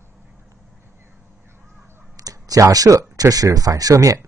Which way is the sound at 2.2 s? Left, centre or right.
Right.